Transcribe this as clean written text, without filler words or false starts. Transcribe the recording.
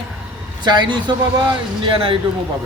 চাইনিজও পাবা, ইন্ডিয়ান আইটেমও পাবে।